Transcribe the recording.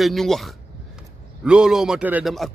Ñu wax looloo ma teree dem ak.